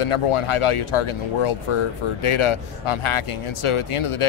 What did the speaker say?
The number one high value target in the world for data hacking. And so at the end of the day,